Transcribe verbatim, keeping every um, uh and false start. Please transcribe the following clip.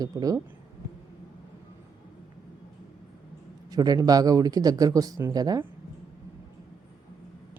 ఇప్పుడు చూడండి, బాగా ఉడికి దగ్గరకు వస్తుంది కదా.